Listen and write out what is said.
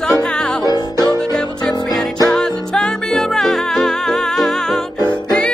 Somehow, though the devil trips me and he tries to turn me around.